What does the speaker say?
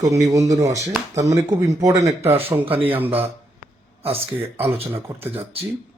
নিবন্ধনও আসে। তার মানে খুব ইম্পর্টেন্ট একটা সংখ্যা নিয়ে আমরা আজকে আলোচনা করতে যাচ্ছি।